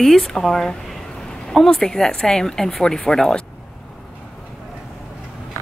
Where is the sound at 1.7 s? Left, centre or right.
Centre.